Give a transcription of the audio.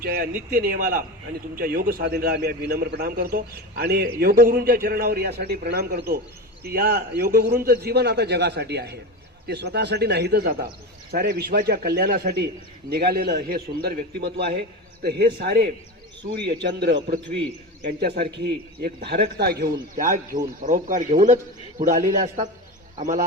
या नित्य नियमाला आणि तुमच्या योग साधनेला आम्ही विनम्र प्रणाम करतो आणि योगगुरूंच्या चरणावर यासाठी प्रणाम करतो की या योगगुरूंचं जीवन आता जगासाठी आहे, ते स्वतःसाठी नाहीतच. आता साऱ्या विश्वाच्या कल्याणासाठी निघालेलं हे सुंदर व्यक्तिमत्व आहे. तर हे सारे सूर्य, चंद्र, पृथ्वी यांच्यासारखी एक धारकता घेऊन, त्याग घेऊन, परोपकार घेऊनच पुढे आलेले असतात. आम्हाला.